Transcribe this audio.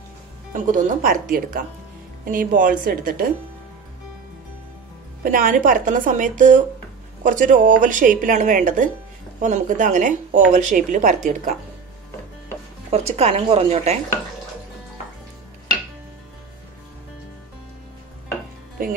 നമുക്കിതൊന്ന് പരത്തിയെടുക്കാം. ഇനി ഈ ബോൾസ് എടുത്തിട്ട് ഇപ്പം ഞാൻ പരത്തുന്ന സമയത്ത് കുറച്ചൊരു ഓവൽ ഷേപ്പിലാണ് വേണ്ടത്. അപ്പോൾ നമുക്കിത് അങ്ങനെ ഓവൽ ഷേപ്പിൽ പരത്തിയെടുക്കാം. കുറച്ച് കനം കുറഞ്ഞോട്ടെ. അപ്പം